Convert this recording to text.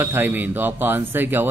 Thymine. तो आपका answer क्या होगा?